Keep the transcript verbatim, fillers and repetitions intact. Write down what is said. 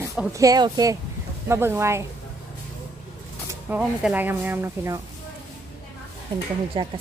โอเค โอเค มาเบิ่งไว้ โอ้มีแต่ลายงามๆเนาะพี่น้อง เพิ่นก็ฮู้จัก.